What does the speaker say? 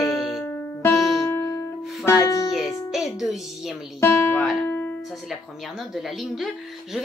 Mi, Fa dièse et deuxième ligne. Voilà. Ça, c'est la première note de la ligne 2. Je